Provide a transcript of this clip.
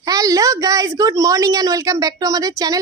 Hello guys, good morning and welcome back to আমাদের channel.